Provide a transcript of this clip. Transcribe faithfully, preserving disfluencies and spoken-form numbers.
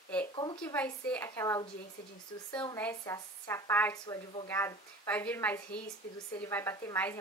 É, como que vai ser aquela audiência de instrução, né? Se a, se a parte, se o advogado vai vir mais ríspido, se ele vai bater mais em